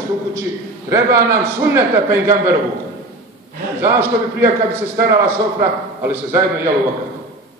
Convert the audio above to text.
U kući, treba nam sunneta pejgamberovog. Zašto bi prije kad bi se starala sofra, ali se zajedno jelo vakat?